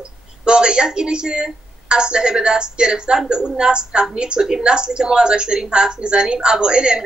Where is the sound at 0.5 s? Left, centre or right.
Right.